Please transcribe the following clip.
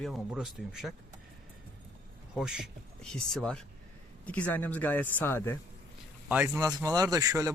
Ama burası da yumuşak. Hoş hissi var. Dikiz aynamız gayet sade. Aydınlatmalar da şöyle.